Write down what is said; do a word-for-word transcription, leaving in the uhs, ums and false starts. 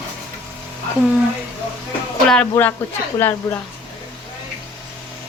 কুম কুলার বুড়া করছে, কুলার বুড়া।